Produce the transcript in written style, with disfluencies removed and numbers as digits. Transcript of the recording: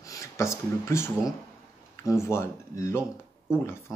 Parce que le plus souvent, on voit l'homme ou la femme.